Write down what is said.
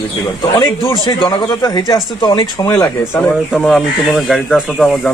তো অনেক দূর সেই দনাগোদাতে হেঁটে আসতে তো অনেক সময় লাগে। তাহলে আমি তো গাড়িতে আসলে তো আমার।